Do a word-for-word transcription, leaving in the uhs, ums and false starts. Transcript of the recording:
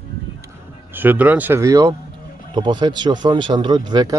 Citroën σι δύο, τοποθέτηση οθόνης Android δέκα.